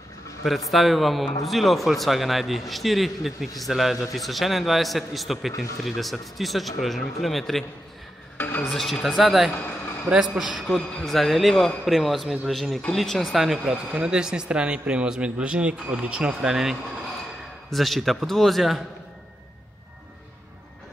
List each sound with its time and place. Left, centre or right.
0.4 s a man's voice: centre
8.6 s a man's voice: centre
10.7 s a man's voice: centre; by 16.5 s right
17.6 s a man's voice: centre